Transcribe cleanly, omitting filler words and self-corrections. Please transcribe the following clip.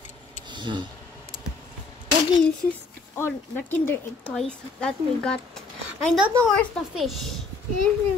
Okay, this is all the Kinder Egg toys that we got. I don't know where's the fish.